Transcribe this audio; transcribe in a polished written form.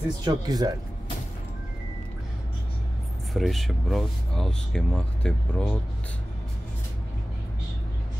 Ist çok güzel. Frische Brot, hausgemachte Brot.